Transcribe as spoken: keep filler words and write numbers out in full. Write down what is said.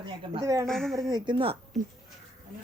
ഇത് വേണമെന്ന് പറഞ്ഞ് നിൽക്കുന്ന.